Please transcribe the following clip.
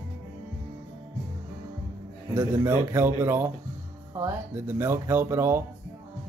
Did the milk help at all? What? Did the milk help at all?